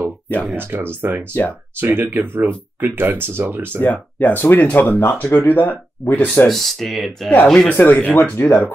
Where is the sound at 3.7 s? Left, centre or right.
Left.